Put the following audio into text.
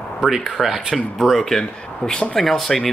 Pretty cracked and broken. There's something else I needed.